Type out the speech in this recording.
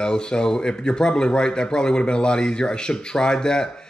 So if you're probably right, that probably would have been a lot easier. I should have tried that.